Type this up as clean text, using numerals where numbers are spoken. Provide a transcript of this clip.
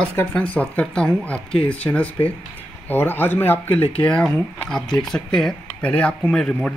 नमस्कार फ्रेंड्स, स्वागत करता हूं आपके इस चैनल पे। और आज मैं आपके लेके आया हूं, आप देख सकते हैं, पहले आपको मैं रिमोट।